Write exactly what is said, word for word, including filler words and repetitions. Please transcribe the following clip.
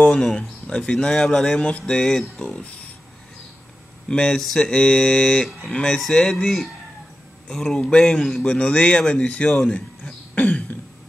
Al final hablaremos de estos. Merce, eh, Mercedes Rubén, buenos días, bendiciones.